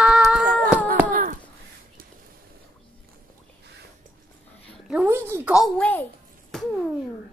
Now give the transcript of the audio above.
Luigi, go away.